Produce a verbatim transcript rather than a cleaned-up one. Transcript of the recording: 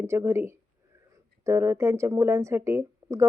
त्यांच्या घरी, तर त्यांच्या मुलांसाठी.